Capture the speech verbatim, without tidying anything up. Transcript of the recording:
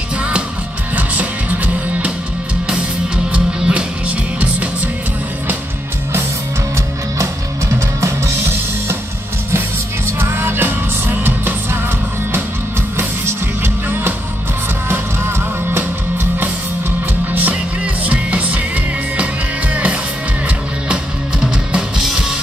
Tam další dny, blížím se k cíli. Vždycky zvládal jsem to sám, ještě jednou povzdávám všechny svý síly.